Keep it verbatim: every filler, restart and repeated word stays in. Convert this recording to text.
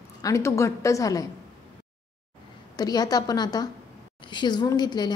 आणि तो घट्ट झाला आहे. तर यात आपण आता शिजवून घेतलेल्या.